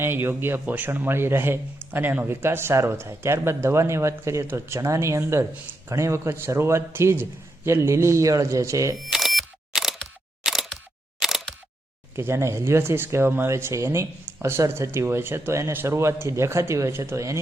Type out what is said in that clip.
યોગ્ય પોષણ મળી રહે અને એનો વિકાસ સારો થાય. ત્યારબાદ દવાની વાત કરીએ તો ચણાની અંદર ઘણી વખત શરૂઆતથી જ જે લીલી ઈયળ જે છે કે જેને હેલિયોથિસ કહેવામાં આવે છે એની અસર થતી હોય છે, તો એને શરૂઆતથી દેખાતી હોય છે, તો એની